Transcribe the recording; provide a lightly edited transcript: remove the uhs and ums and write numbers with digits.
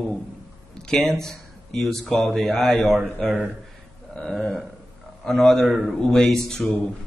can't use CloudAI or another ways to